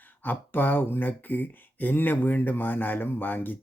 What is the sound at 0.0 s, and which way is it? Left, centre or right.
Speech, left.